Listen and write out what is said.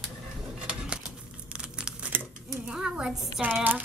Now let's start off.